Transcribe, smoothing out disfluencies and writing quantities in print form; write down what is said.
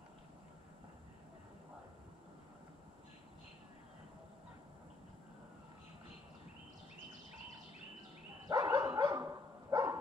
(no speech)